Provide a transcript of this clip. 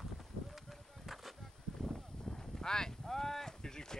はい。 Here's your